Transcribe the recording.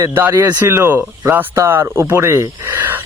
দাঁড়িয়েছিল রাস্তার উপরে।